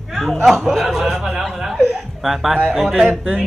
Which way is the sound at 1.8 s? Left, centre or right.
Centre.